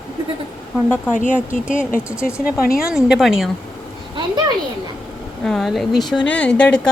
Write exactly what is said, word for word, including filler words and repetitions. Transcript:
കൊണ്ട കരിയാക്കിയിട്ട് ലച്ചു ചേച്ചിന്റെ പണിയോ നിന്റെ പണിയോ? എന്റെ പണിയല്ല. ആ, അല്ല, വിഷുവിന് ഇതെടുക്കാൻ.